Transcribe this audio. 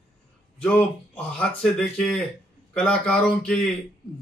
जो हाथ से देखे कलाकारों की।